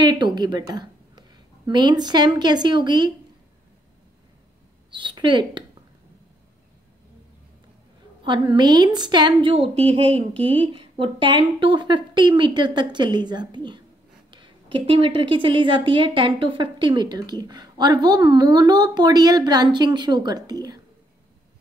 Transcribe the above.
Straight होगी बेटा। Main stem कैसी होगी? स्ट्रेट। और मेन स्टेम जो होती है इनकी वो 10 to 50 metre तक चली जाती है। कितनी मीटर की चली जाती है? 10 to 50 metre की। और वो monopodial branching show करती है।